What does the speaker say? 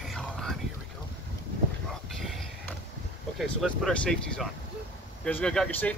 Okay, hold on, here we go. Okay. Okay, so let's put our safeties on. You guys got your safety?